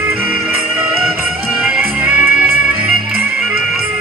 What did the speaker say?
(no speech)